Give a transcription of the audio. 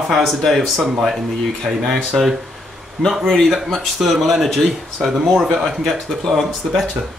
Hours a day of sunlight in the UK now, so not really that much thermal energy, so the more of it I can get to the plants, the better.